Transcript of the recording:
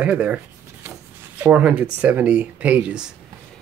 Here there, 470 pages.